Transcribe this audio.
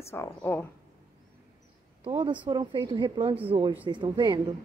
Pessoal, ó. Todas foram feitas replantes hoje, vocês estão vendo?